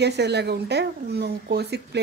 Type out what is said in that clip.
చేసేలాగా ఉంటే కోసి.